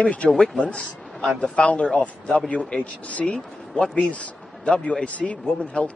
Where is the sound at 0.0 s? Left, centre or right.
Left.